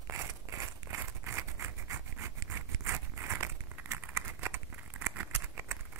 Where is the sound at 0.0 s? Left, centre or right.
Right.